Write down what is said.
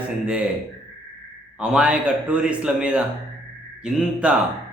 అమాయక టూరిస్టుల మీద ఇంత.